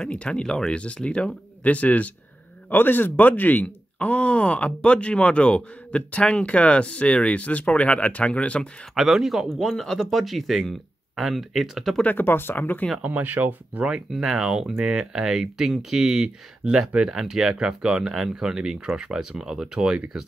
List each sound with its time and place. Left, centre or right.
0.0 s speech: centre
2.7 s speech: left
8.9 s speech: centre
12.0 s speech: left
13.0 s speech: right
14.1 s speech: centre